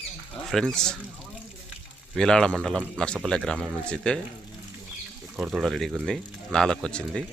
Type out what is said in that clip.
Friends, వీలాడ మండలం నర్సపల్లె గ్రామం నుంచి అయితే కోడిదూడ రెడీగా ఉంది. నాలుగు వచ్చింది.